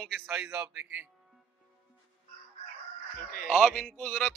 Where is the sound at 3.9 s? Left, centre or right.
Left.